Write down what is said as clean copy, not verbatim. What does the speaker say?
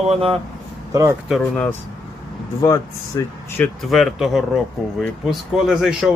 Трактор у нас 24-го року випуску, але зайшов.